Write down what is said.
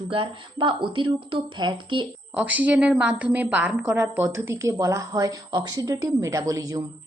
Sugar বা অতিরিক্ত ফ্যাটকে অক্সিজেনের মাধ্যমে বার্ন করার পদ্ধতিকে বলা হয় অক্সিডেটিভ মেটাবলিজম।